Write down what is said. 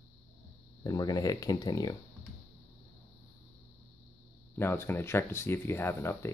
Then we're going to hit continue. Now it's going to check to see if you have an update.